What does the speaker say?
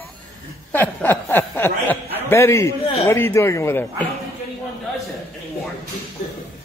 Right? Betty, what are you doing over there? I don't think anyone does it anymore.